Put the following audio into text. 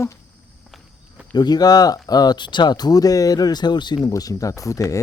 여기가 주차 두 대를 세울 수 있는 곳입니다. 두 대.